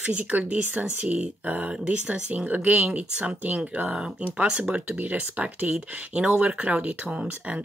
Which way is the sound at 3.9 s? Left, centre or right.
Centre.